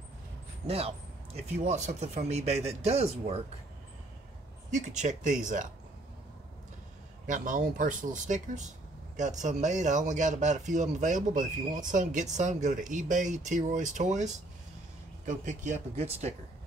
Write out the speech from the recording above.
Now, if you want something from eBay that does work, you can check these out. Got my own personal stickers. Got some made. I only got about a few of them available, but if you want some, get some. Go to eBay, T-Roy's Toys. Go pick you up a good sticker.